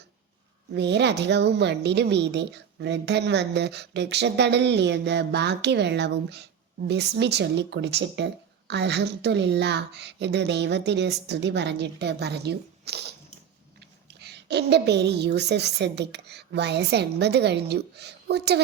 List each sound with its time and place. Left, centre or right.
0.7 s a woman's voice: right
14.2 s a woman's voice: right